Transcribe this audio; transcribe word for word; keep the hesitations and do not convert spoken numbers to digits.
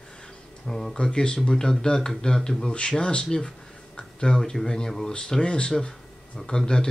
Как если бы тогда, когда ты был счастлив, когда у тебя не было стрессов, когда ты